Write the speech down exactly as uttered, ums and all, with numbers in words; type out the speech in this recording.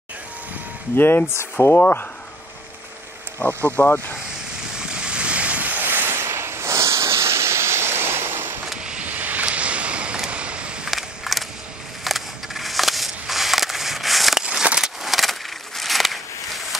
Jens four, upper part.